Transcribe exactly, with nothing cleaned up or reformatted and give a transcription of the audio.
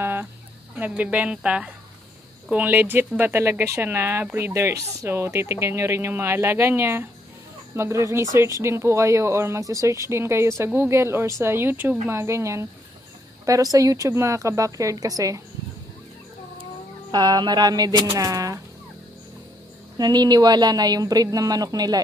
Nagbebenta kung legit ba talaga siya na breeders. So, titignan nyo rin yung mga alaga niya. Magre-research din po kayo or magse-search din kayo sa Google or sa YouTube, mga ganyan. Pero sa YouTube, mga ka-backyard, kasi uh, marami din na naniniwala na yung breed ng manok nila.